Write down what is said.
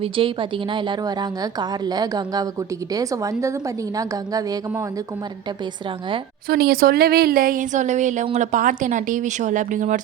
விஜய் பார்த்தீங்கன்னா எல்லாரும் வராங்க காரில் கங்காவை கூட்டிக்கிட்டு. ஸோ வந்ததும் பார்த்தீங்கன்னா கங்கா வேகமாக வந்து குமரன்கிட்ட பேசுகிறாங்க. ஸோ நீங்கள் சொல்லவே இல்லை, ஏன் சொல்லவே இல்லை, உங்களை பார்த்தேன் நான் டிவி ஷோவில் அப்படிங்கிற மாதிரி.